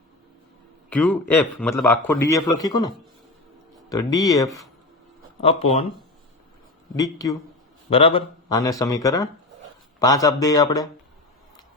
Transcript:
ક્યુ F, મતલબ આખો DF લખી ને, તો DF upon DQ, બરાબર? આને સમીકરણ 5 આપી દઈએ આપણે.